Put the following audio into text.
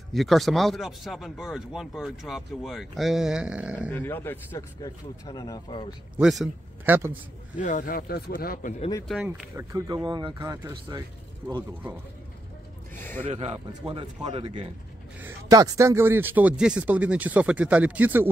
You curse them out? Put up seven birds. One bird dropped away. And then the other six, they flew 10 and a half hours. Listen, happens. Yeah, that's what happened. Anything that could go wrong on contest day will go wrong. But it happens when it's part of the game. Так, Стэн говорит, что вот 10,5 часов отлетали птицы.